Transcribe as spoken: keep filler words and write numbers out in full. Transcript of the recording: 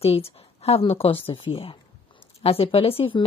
State have no cause to fear. As a palliative.